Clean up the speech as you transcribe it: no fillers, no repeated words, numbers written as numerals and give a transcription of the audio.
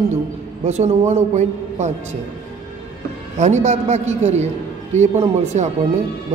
બિંદુ 299.5 છે. આની બાદબાકી કરીએ તો એ પણ મળશે આપણને.